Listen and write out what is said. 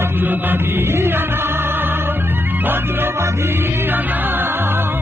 বজ্র বাঁধিয়া নাও, বজ্র বাঁধিয়া নাও।